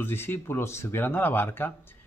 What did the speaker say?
Discípulos subieran a la barca.